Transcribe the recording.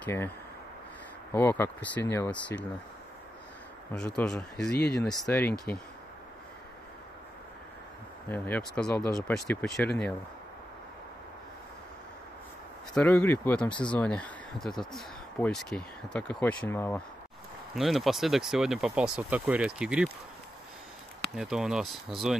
О, как посинело сильно. Уже тоже изъеденный, старенький. Я бы сказал, даже почти почернело. Второй гриб в этом сезоне. Вот этот польский. А так их очень мало. Ну и напоследок сегодня попался вот такой редкий гриб. Это у нас зонтик.